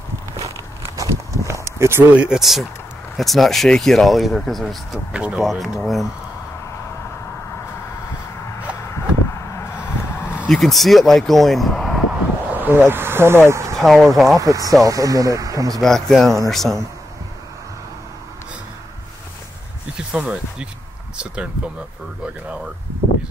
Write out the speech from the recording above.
It's not shaky at all either because there's the we're blocked from the wind. You can see it like going, it like kind of like towers off itself and then it comes back down or something. You could film that. You could sit there and film that for like an hour. Easy.